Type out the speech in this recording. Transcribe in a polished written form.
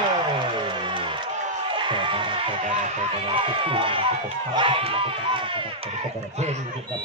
Saudara-saudara, pukulan cukup pantas dilakukan anak-anak dari saudara Benny untuk.